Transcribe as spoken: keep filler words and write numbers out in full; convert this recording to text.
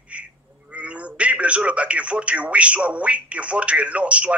Bible ezoloba que votre oui soit oui, que votre non soit.